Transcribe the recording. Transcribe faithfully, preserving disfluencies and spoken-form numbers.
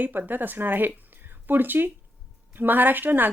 पद्धत असणार आहे. पुढची महाराष्ट्र नागरिक.